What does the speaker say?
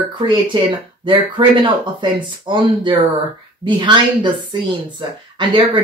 Creating their criminal offense under behind the scenes, and they're going